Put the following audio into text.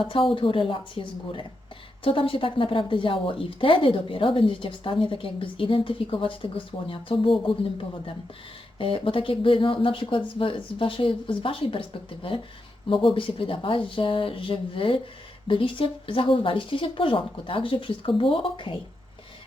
Całą tą relację z góry. Co tam się tak naprawdę działo i wtedy dopiero będziecie w stanie tak jakby zidentyfikować tego słonia, co było głównym powodem. Bo tak jakby no, na przykład z waszej perspektywy mogłoby się wydawać, że wy zachowywaliście się w porządku, tak? Że wszystko było ok.